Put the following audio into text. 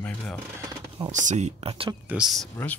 Maybe they'll, I don't see. I took this rose.